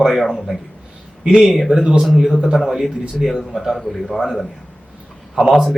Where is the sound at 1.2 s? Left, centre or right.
Centre.